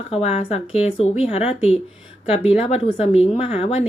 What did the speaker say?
Bhagavā sakkesu viharati kapilavatthusmiṃ mahāvane